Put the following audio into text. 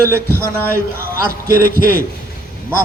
জেলখানায় আটকে রেখে।